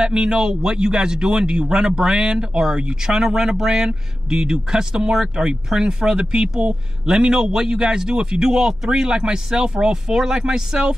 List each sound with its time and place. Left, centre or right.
0.0 s a man's voice: right